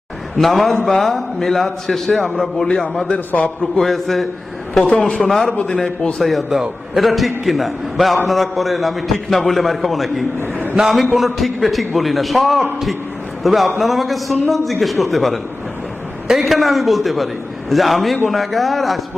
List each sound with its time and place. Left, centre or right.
0.3 s a man's voice: centre
4.8 s a man's voice: left
5.2 s a man's voice: centre
5.5 s a man's voice: left
6.1 s a man's voice: centre